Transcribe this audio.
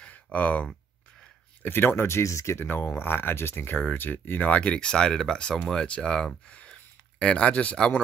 If you don't know Jesus, get to know him. I just encourage it. You know, I get excited about so much. And I want